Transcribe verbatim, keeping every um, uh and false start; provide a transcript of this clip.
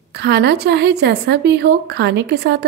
खाना चाहे जैसा भी हो, खाने के साथ।